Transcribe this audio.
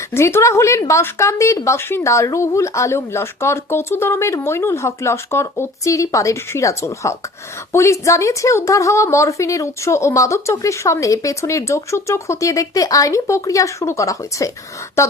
ধৃতরা হলেন বাঁশকান্দির বাসিন্দা রুহুল আলম লস্কর, কচুদরমের মইনুল হক লস্কর ও চিরিপাড়ের সিরাজুল হক। পুলিশ জানিয়েছে, উদ্ধার হওয়া মরফিনের উৎস ও মাদক চক্রের সামনে পেছনের যোগসূত্র খতিয়ে দেখতে আইনি প্রক্রিয়া শুরু করা হয়েছে।